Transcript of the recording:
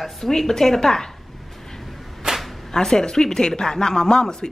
A sweet potato pie. I said a sweet potato pie, not my mama's sweet